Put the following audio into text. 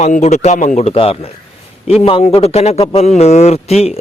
മങ്കുടുക്ക പറഞ്ഞത്. ഈ മങ്കുടുക്കനൊക്കെ ഇപ്പം നിർത്തി.